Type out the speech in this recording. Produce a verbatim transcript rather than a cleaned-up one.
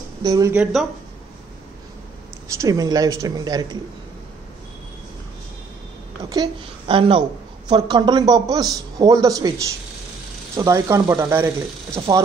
They will get the streaming, live streaming directly. Okay, and now for controlling purpose, hold the switch. So the icon button directly, it's a forward.